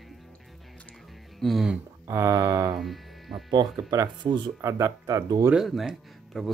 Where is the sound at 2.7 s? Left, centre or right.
Centre.